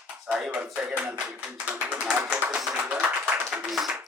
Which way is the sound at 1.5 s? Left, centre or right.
Centre.